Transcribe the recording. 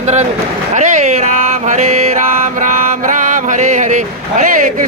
Hare Ram Hare Ram Ram Ram Hare Hare, Hare Krishna.